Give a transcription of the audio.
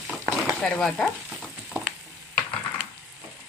తర్వాత.